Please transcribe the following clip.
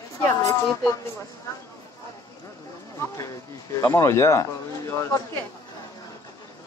Llámame, que yo te tengo así. Vámonos ya. ¿Por qué?